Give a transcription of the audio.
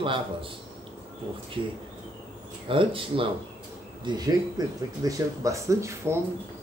Lavas, porque antes não, de jeito nenhum, tem que deixar com bastante fome.